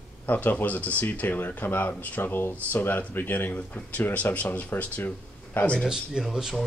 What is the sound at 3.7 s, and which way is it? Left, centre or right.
Speech, left.